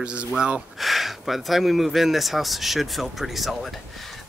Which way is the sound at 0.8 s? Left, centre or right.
Centre.